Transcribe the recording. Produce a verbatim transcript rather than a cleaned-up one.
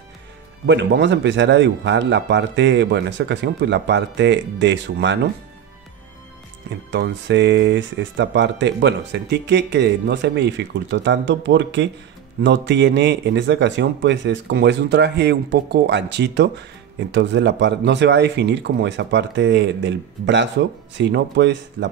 Bueno, vamos a empezar a dibujar la parte, bueno, en esta ocasión pues la parte de su mano. Entonces esta parte, bueno, sentí que, que no se me dificultó tanto porque no tiene, en esta ocasión pues es como es un traje un poco anchito, entonces la parte no se va a definir como esa parte de, del brazo, sino pues la